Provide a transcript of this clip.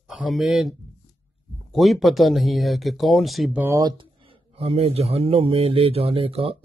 हमें कोई पता नहीं है कि कौन सी बात हमें जहन्नुम में ले जाने का।